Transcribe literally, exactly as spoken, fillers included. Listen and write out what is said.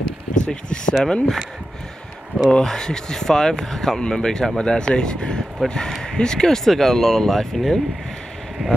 sixty-seven or sixty-five. I can't remember exactly my dad's age, but he's still got a lot of life in him.